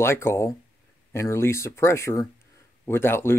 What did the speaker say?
Glycol and release the pressure without losing.